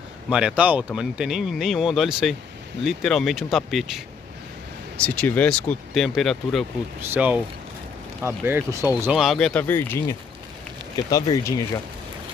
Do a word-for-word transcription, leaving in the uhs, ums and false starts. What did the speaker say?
Maré tá alta, mas não tem nem, nem onda, olha isso aí. Literalmente um tapete. Se tivesse com temperatura, com o céu aberto, o solzão, a água ia tá verdinha. Porque tá verdinha já.